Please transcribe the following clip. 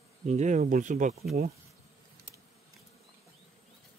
이제 물수 받고 뭐.